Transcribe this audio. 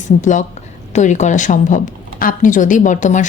Block তৈরি করা সম্ভব। আপনি যদি বর্তমান